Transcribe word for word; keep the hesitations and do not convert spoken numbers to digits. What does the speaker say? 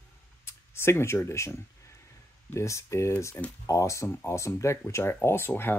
Signature Edition. This is an awesome, awesome deck, which I also have.